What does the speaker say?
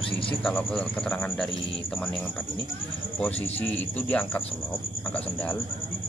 Posisi kalau keterangan dari teman yang empat ini, posisi itu dia angkat selop, angkat sendal.